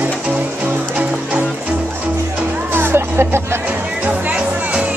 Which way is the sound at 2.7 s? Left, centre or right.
Right.